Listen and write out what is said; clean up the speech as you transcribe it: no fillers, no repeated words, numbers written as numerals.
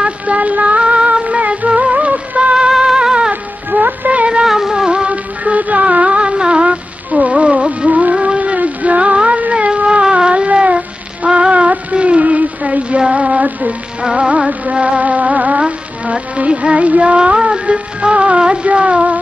सलाम रुखसार, वो तेरा मुस्कुराना, ओ भूल जाने वाले आती है याद आजा, आती है याद आजा।